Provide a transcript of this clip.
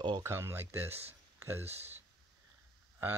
All come like this, because I